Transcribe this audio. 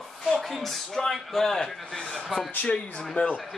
Fucking strike there from Cheese in the middle.